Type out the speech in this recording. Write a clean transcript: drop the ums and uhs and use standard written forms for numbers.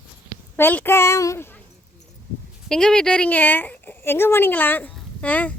Welcome. எங்கே போயிட்டு வரீங்க? எங்கே போனீங்களா? ஆ.